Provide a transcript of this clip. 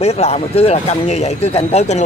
Biết làm mà cứ là canh như vậy, cứ canh tới canh lui.